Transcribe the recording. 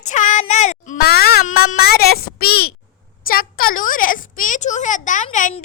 Channel. మా అమ్మమ్మ recipe చెక్కలు రెసిపీ చూసేద్దాం రండి.